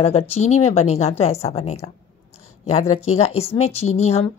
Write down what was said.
अगर चीनी में बनेगा तो ऐसा बनेगा। याद रखिएगा, इसमें चीनी हम